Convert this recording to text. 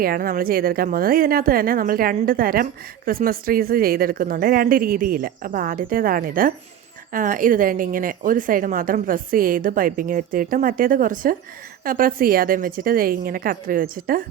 ആണ് നമ്മൾ ചെയ്തെടുക്കാൻ പോകുന്നത്. ഇതിനകത്ത് തന്നെ നമ്മൾ രണ്ട് തരം ക്രിസ്മസ് ട്രീസ് ചെയ്തെടുക്കുന്നുണ്ട്, രണ്ട് രീതിയിൽ. അപ്പോൾ ആദ്യത്തേതാണിത്. ഇത് വേണ്ടി ഇങ്ങനെ ഒരു സൈഡ് മാത്രം പ്രസ് ചെയ്ത് പൈപ്പിങ് വെച്ചിട്ട് മറ്റേത് കുറച്ച് പ്രസ് ചെയ്യാതെ വെച്ചിട്ട് ദേ ഇങ്ങനെ കത്രി വെച്ചിട്ട്.